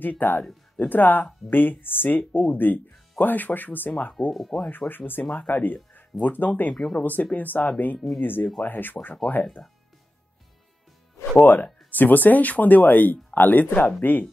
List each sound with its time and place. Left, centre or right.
0.0 s speech: left
4.3 s speech: centre
4.6 s speech: left
5.3 s speech: left
6.2 s speech: left
6.7 s speech: centre
7.0 s speech: left
11.3 s speech: left